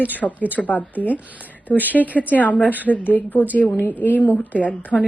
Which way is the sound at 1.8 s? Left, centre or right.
Right.